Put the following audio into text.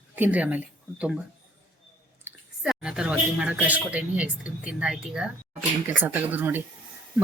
ತಿನ್ರಿ ಆಮೇಲೆ ತುಂಬ. ಥರ ವಾಕಿಂಗ್ ಮಾಡಕ್ಕೆ ಕಳ್ಸ್ಕೊಟ್ಟೇನಿ. Ice cream ತಿಂದಾಯ್ತು. ಈಗ ಕೆಲಸ ತೆಗೆದು ನೋಡಿ.